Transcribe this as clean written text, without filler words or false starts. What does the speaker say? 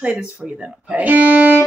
Play this for you then, okay?